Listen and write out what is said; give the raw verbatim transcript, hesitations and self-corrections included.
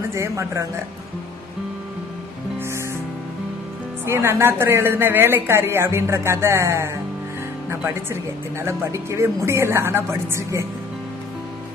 செய்ய மாட்டாங்க. சி அண்ணாதுரை எழுதின வேலைக்காரி அப்படின்ற கதை நான் படிச்சிருக்கேன். என்னால படிக்கவே முடியல, ஆனா படிச்சிருக்கேன்.